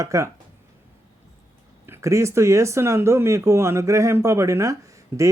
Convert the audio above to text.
క్రీస్తు యేసునందు మీకు అనుగ్రహింపబడిన.